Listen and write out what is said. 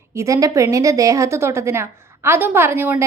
ഇതെന്റെ പെണ്ണിന്റെ ദേഹത്ത് തൊട്ടതിനാ. അതും പറഞ്ഞുകൊണ്ട്.